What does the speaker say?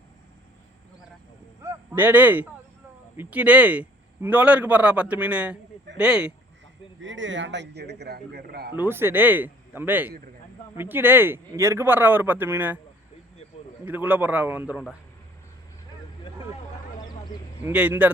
டேய் டேய் விக்கி, டேய் இந்த வலை இருக்கு பாடுறா 10 மீன். டேய். வீடியோ ஏன்டா இங்க எடுக்கிற? அங்க இருடா. லூசு. டேய் தம்பி விக்கி, டேய் இங்க இருக்கு பாடுறா ஒரு 10 மீன். இதுக்குள்ள போடுறா, வந்துரும்டா. இங்க இந்த.